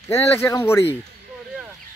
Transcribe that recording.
কেনে লাগছে কাম কৰি?